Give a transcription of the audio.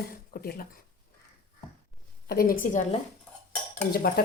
கொட்டிடலாம். அதே மிக்ஸி ஜாரில் கொஞ்சம் பட்டர்.